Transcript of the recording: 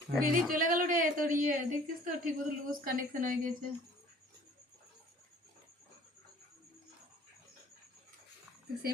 বেরিয়ে চলে গেল রে তোর ইয়ে, দেখছিস তো ঠিক মতো লুজ কানেকশন হয়ে গেছে।